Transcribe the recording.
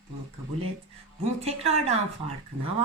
Bunu kabul et. Bunu tekrardan farkına var.